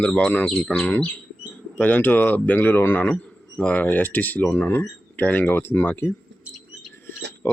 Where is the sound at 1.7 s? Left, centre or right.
Left.